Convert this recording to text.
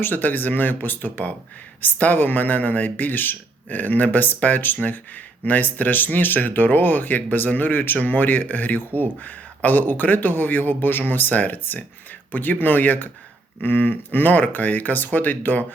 Так зі мною поступав, ставив мене на найбільш небезпечних, найстрашніших дорогах, якби занурюючи в морі гріху, але укритого в його Божому серці, подібного як норка, яка сходить до